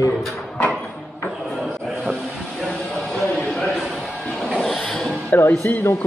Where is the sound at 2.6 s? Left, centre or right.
Centre.